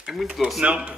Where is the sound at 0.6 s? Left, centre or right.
Centre.